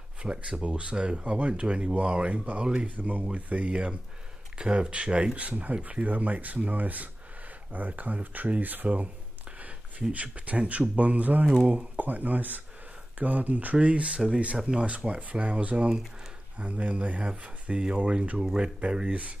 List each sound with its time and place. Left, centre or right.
0.2 s speech: right
3.0 s speech: right
10.1 s speech: right
18.4 s speech: centre